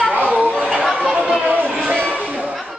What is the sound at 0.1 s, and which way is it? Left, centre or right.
Chatter, right.